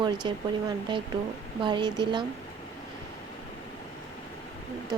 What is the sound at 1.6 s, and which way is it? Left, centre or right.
Speech, centre.